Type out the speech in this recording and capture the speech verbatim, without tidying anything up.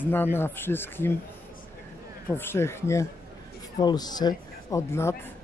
Znana wszystkim powszechnie w Polsce od lat.